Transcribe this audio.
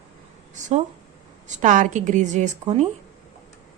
So స్టార్కి grease చేసుకొని.